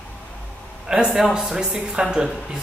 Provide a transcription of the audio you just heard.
SL3600 is